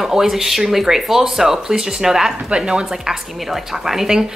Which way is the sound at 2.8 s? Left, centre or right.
Centre.